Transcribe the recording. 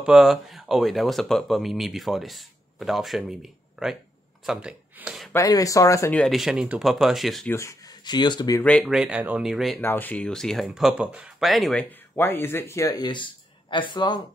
Oh wait, there was a purple Mimi before this, but the option Mimi, right? Something. But anyway, Sora's a new addition into purple. She used to be red, red, and only red. Now you see her in purple. But anyway, why is it here is as long.